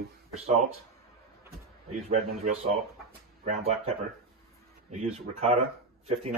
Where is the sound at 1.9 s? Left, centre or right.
Centre.